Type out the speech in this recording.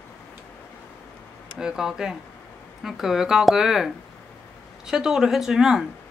외곽에 이렇게 외곽을 섀도우를 해주면.